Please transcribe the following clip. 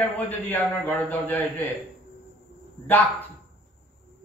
মধ্যে দিয়ে আপনার ঘরের দরজায় এসে ডাকছে।